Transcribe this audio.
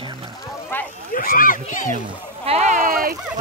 What? Somebody hit the camera. Hey!